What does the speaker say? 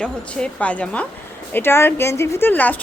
এটা হচ্ছে পায়জামা, এটার গেঞ্জির ভিতর লাস্ট।